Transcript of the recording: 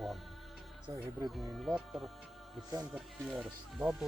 Це гібридний інвертор Defender PRS.